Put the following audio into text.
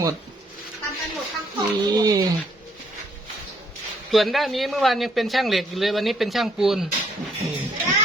หมด ทำกันหมดทั้งครอบครัว นี่ ส่วนด้านนี้เมื่อวานยังเป็นช่างเหล็กอยู่เลยวันนี้เป็นช่างปูน นี่